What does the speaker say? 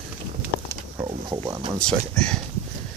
Hold on one second.